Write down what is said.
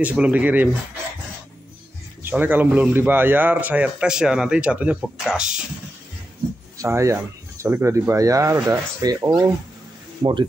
Sebelum dikirim. Soalnya kalau belum dibayar, saya tes ya nanti jatuhnya bekas. Sayang. Soalnya udah dibayar, udah PO, mau di.